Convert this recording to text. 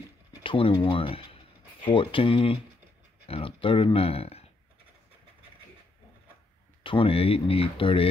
21, 14, and a 39. 28 need 38.